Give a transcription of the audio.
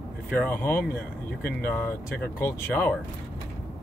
If you're at home, you can take a cold shower.